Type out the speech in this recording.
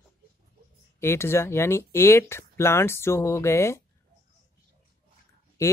8 जा, यानी 8 प्लांट्स जो हो गए।